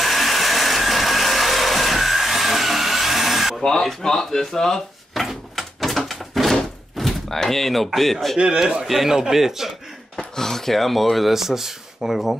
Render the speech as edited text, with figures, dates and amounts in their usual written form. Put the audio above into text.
Pop this off. Nah, he ain't no bitch. I did it. He ain't no bitch. Okay, I'm over this. Let's want to go home.